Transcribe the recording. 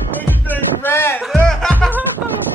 Red.